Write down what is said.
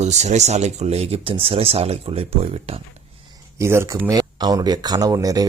சிறைசாலைக்குள்ளே, எகிப்தின் சிறைசாலைக்குள்ளே போய்விட்டான். இதற்கு மேல் அவனுடைய கனவு.